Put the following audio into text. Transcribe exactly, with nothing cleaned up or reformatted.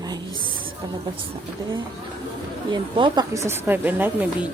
Guys, palabas na ulit. Yan po, paki-subscribe and like my video.